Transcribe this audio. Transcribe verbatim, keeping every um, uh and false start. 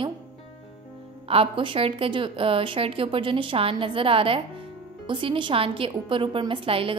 हूँ। आपको शर्ट का जो शर्ट के ऊपर जो निशान नज़र आ रहा है उसी निशान के ऊपर ऊपर मैं सिलाई लगा।